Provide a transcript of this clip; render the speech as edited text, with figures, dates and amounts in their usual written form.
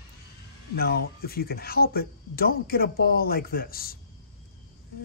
Now, if you can help it, don't get a ball like this.